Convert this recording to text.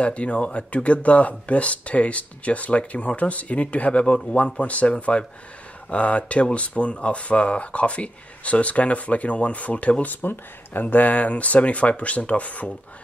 That, you know, to get the best taste, just like Tim Hortons, you need to have about 1.75 tablespoon of coffee. So it's kind of like, you know, one full tablespoon, and then 75% of full.